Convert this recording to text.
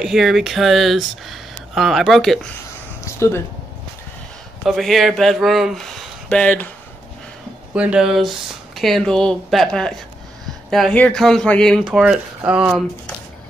Here because I broke it. Stupid. Over here, bedroom, bed, windows, candle, backpack. Now here comes my gaming part.